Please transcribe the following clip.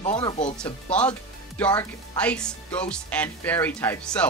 Vulnerable to Bug, Dark, Ice, Ghost, and Fairy types. So,